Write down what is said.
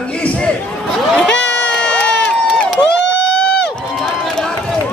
Isip. Kailangan natin.